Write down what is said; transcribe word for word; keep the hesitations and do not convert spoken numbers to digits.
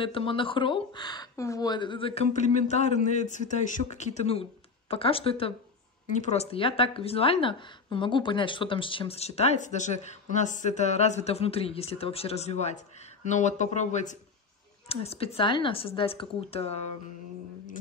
Это монохром, вот, это комплементарные цвета, еще какие-то, ну, пока что это непросто. Я так визуально, ну, могу понять, что там с чем сочетается, даже у нас это развито внутри, если это вообще развивать. Но вот попробовать специально создать какую-то